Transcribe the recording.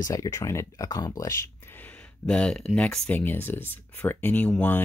That you're trying to accomplish. The next thing is for anyone.